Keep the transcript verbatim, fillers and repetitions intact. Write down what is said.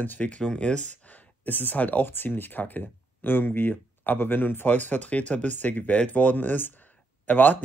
Entwicklung ist, ist es halt auch ziemlich kacke. Irgendwie. Aber wenn du ein Volksvertreter bist, der gewählt worden ist, erwarten